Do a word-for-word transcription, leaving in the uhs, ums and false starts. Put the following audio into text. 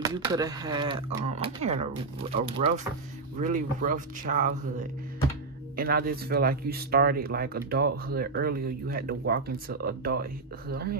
You could have had, um, I'm hearing a, a rough, really rough childhood. And I just feel like you started like adulthood earlier. You had to walk into adulthood. I'm